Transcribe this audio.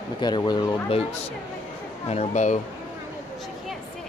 Look at her with her little boots and her bow. She can't sit.